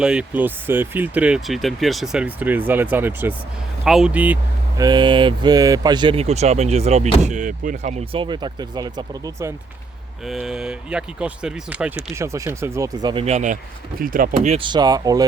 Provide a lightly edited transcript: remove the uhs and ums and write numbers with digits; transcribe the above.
Olej plus filtry, czyli ten pierwszy serwis, który jest zalecany przez Audi. W październiku trzeba będzie zrobić płyn hamulcowy, tak też zaleca producent. Jaki koszt serwisu? Słuchajcie, 1800 zł za wymianę filtra powietrza, oleju.